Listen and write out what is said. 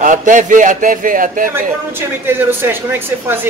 Até ver, até ver, até ver. Mas quando não tinha MT-07, como é que você fazia?